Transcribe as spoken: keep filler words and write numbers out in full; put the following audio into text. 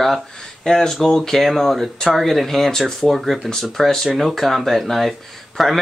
It has gold camo, a target enhancer, foregrip and suppressor, no combat knife. Primary.